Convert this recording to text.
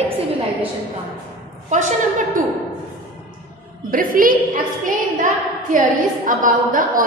Civilization कहा। Question number 2, briefly explain the theories about the